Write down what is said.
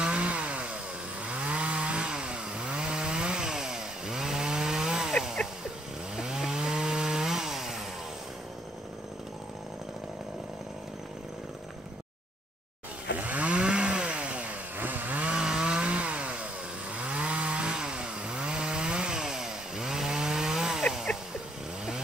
(no speech)